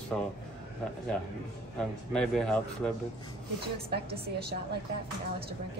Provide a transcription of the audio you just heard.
So yeah, and maybe it helps a little bit. Did you expect to see a shot like that from Alex DeBrincat?